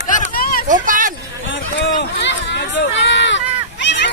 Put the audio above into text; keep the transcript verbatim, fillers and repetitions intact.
Umpan. Marco, maju.